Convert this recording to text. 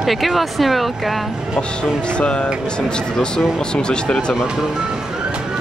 Jak je vlastně velká? 800, myslím 38, 840 metrů.